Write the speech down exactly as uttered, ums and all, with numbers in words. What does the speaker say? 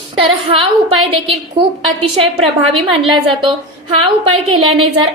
तर हा उपाय देखील खूप अतिशय प्रभावी मानला जातो. हा उपाय केल्याने जर